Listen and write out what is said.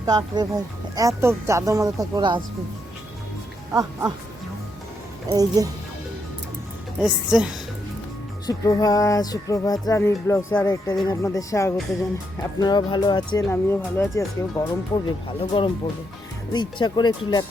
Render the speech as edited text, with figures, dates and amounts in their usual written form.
কাকরে ভাই, এত চাদর মধ্যে থাকে ওরা আসবে। আহ আহ, এই যে এসছে। সুপ্রভাত সুপ্রভাত, রানীর ব্লগস আর একটা দিন আপনাদের স্বাগত জানাই। আপনারাও ভালো আছেন, আমিও ভালো আছি। আজকে গরম পড়বে, ভালো গরম পড়বে। ইচ্ছা করে একটু ল্যাপ।